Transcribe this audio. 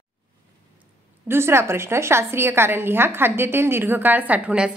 दुसरा प्रश्न, शास्त्रीय कारण लिहा. खाद्यतेल दीर्घकाळ साठवण्यासाठी.